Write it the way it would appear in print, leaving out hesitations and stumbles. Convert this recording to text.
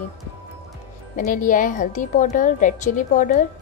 मैंने लिया है हल्दी powder, red chilli powder.